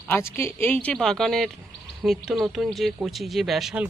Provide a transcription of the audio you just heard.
আজকে এই যে বাগানের নিত্য নতুন যে কচি যে ব্যাসাল।